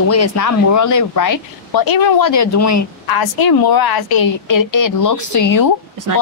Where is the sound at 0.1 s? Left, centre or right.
Left.